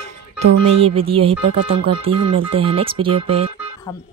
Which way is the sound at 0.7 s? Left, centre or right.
Right.